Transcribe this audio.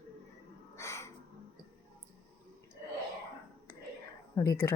ನೋಡಿ, ಇದು.